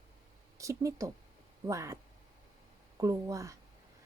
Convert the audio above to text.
คิดไม่ตก หวาด กลัว